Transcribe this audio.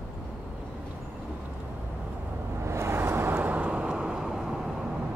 (no speech)